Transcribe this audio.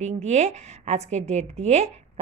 দিয়ে আজকের ডেট দিয়ে।